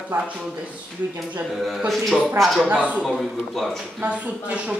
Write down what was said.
Виплачував десь людям вже котрі справи на Що банк суд. мав виплачувати? На суд ті, що